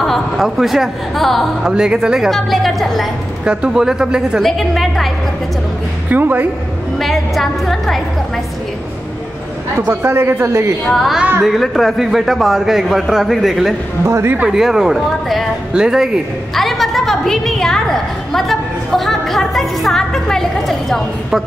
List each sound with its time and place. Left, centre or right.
0.0 s a woman's voice: centre
1.6 s a woman's voice: centre
3.4 s speech: centre
4.4 s a woman's voice: centre
6.0 s speech: right
7.0 s a woman's voice: centre
10.0 s a man's voice: right
10.9 s a woman's voice: centre
14.0 s a man's voice: right
14.5 s a woman's voice: centre
16.5 s a woman's voice: centre